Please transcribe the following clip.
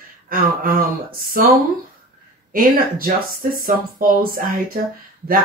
Some injustice, some false item that.